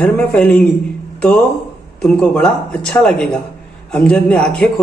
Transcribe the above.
घर में फैलेंगी तो तुमको बड़ा अच्छा लगेगा। अमजद ने आंखें।